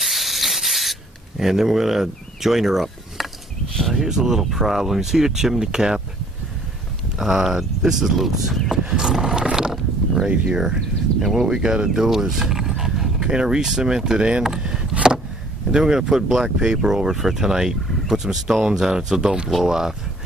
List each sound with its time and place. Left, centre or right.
0.0 s sanding: centre
1.4 s speech: centre
7.2 s speech: centre
8.6 s a sound: centre
10.5 s speech: centre
14.6 s vehicle: centre
15.7 s speech: centre